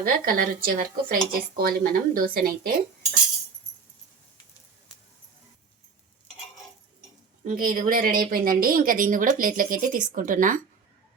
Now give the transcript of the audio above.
Colour వచ్చే వరకు fry చేసుకోవాలి మనం దోశనైతే. ఇంకా ఇది కూడా రెడీ అయిపోయిందండి. ఇంకా దీన్ని కూడా ప్లేట్లోకి అయితే తీసుకుంటున్నా.